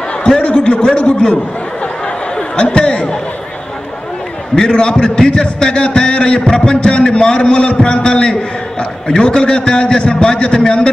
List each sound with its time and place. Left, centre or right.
0.4 s a man's voice: left
4.6 s a man's voice: centre